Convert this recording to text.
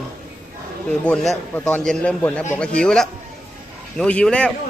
คือบ่นแล้วพอตอนเย็นเริ่มบ่นแล้วบอกว่าหิวแล้ว หนูหิวแล้ว